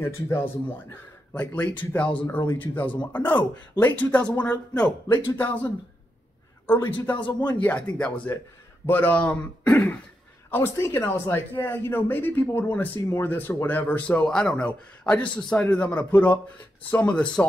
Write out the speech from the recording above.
Of 2001, like late 2000, early 2001. Oh, no, late 2001, or no, late 2000, early 2001. Yeah, I think that was it. But I was thinking, I was like, yeah, you know, maybe people would want to see more of this or whatever. So I don't know. I just decided I'm going to put up some of the songs.